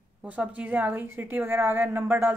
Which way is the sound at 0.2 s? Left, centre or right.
Right.